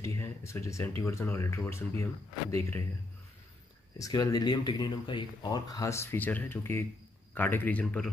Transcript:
है, इस वजह से एंटीवर्जन और रेट्रोवर्जन भी हम देख रहे हैं। इसके बाद लिलियम टिग्निनम का एक और ख़ास फीचर है जो कि कार्डियक रीजन पर।